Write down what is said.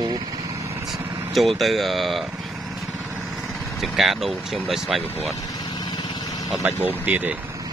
ចូលទៅចង្ការដូងខ្ញុំដោយស្វ័យប្រវត្តិអត់បាច់បូមទៀតទេ។